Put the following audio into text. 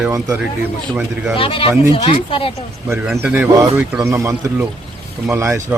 రేవంత్ రెడ్డి ముఖ్యమంత్రి గారు స్పందించి మరి వెంటనే వారు ఇక్కడ ఉన్న మంత్రులు తుమ్మల నాగేశ్వరరావు.